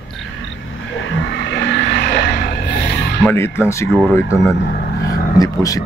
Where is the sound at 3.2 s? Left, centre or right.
Centre.